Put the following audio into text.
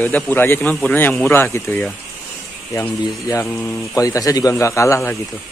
Ya udah Pura aja, cuman Puranya yang murah gitu ya, yang kualitasnya juga nggak kalah lah gitu.